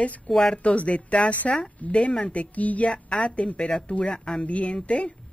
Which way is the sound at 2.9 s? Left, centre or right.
Left.